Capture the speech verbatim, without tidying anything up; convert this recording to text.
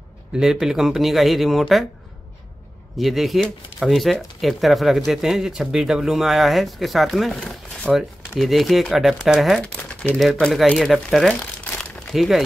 लिरपिल company का ही remote है। ये देखिए, अब इसे एक तरफ रख देते हैं। ये छब्बीस डब्ल्यू में आया है इसके साथ में। और ये देखिए एक अडेप्टर है, ये लिरपल का ही अडेप्टर है, ठीक है।